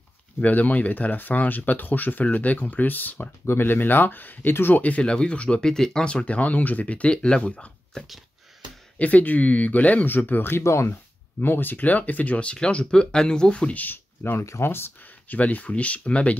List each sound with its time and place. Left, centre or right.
0.4 s speech: left
5.0 s speech: centre
7.9 s a sound: centre
8.9 s speech: left
10.6 s speech: left
11.4 s speech: left
13.8 s speech: left
14.6 s speech: left
15.2 s speech: left